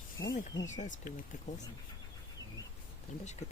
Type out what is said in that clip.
Вони починають співати так класно. Там бачиш,